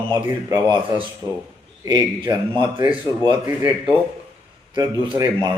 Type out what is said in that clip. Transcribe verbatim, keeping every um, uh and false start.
मधील प्रवास असतो. एक जन्माचे सुरुवातीचे टोक तर दुसरे मरण.